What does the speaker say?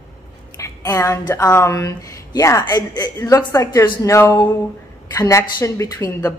And yeah, it looks like there's no connection between the